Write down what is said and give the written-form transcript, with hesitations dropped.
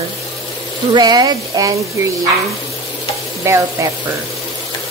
Red and green bell pepper.